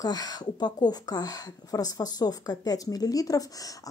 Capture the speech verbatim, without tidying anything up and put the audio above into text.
Упаковка, расфасовка пять миллилитров.